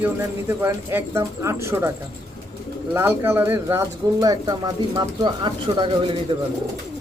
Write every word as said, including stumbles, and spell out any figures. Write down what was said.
কেউ নেন নিতে পারেন, একদম আটশো টাকা। লাল কালারের রাজগোল্লা একটা মাদি মাত্র আটশো টাকা হলে নিতে পারবেন।